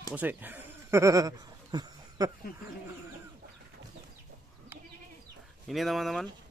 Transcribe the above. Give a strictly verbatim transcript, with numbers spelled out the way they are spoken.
Usik. Ini teman-teman.